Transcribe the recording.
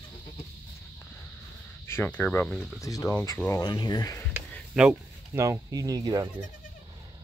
She don't care about me, but these dogs were all in here. Nope. No, you need to get out of here.